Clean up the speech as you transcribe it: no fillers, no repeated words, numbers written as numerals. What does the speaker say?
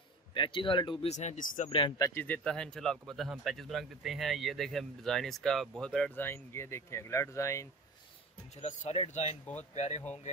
Patches वाले to piece हैं, जिसका ब्रांड पैचेस देता है। इंशाल्लाह आपको पता है हम पैचेस बना के देते हैं। ये देखें डिज़ाइन इसका, बहुत प्यारा डिज़ाइन। ये देखें अगला डिज़ाइन। इंशाल्लाह सारे डिज़ाइन बहुत प्यारे होंगे।